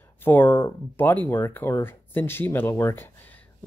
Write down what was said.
For body work or thin sheet metal work,